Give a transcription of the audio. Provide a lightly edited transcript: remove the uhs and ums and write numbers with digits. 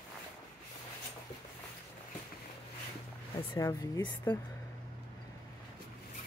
Essa é a vista.